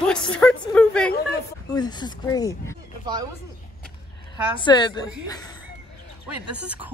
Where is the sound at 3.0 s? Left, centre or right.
Centre.